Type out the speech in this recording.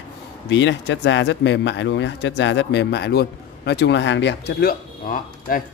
Ví này, chất da rất mềm mại luôn nhá, chất da rất mềm mại luôn. Nói chung là hàng đẹp, chất lượng. Đó, đây.